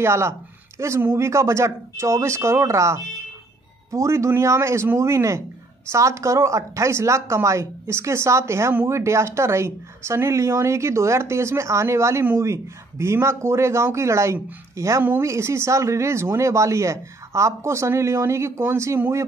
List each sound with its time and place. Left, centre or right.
0.0 s speech: right